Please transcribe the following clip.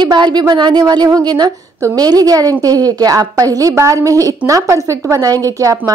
बार भी बनाने वाले होंगे ना तो मेरी गारंटी है कि आप पहली बार में ही इतना परफेक्ट बनाएंगे कि आप।